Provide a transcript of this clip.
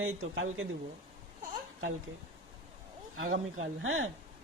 এই তো কালকে দেবো, কালকে, আগামীকাল। হ্যাঁ।